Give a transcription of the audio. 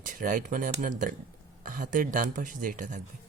Right মানে আপনার হাতের ডান পাশে যেটা থাকবে।